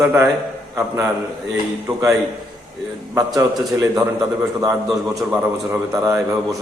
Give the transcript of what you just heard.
রাস্তাটায় আপনার এই টোকাই বাচ্চা হচ্ছে ছেলে, ধরেন তাদের বয়স কত 8-10 বছর 12 বছর হবে, তারা এভাবে বসে।